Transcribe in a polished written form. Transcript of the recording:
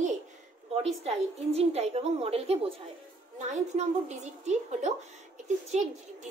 Body style, engine type এবং মডেলকে বোঝায়। Ninth নম্বর ডিজিটটি হলো একটি চেক।